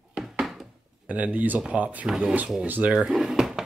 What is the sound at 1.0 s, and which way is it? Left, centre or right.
Speech, right.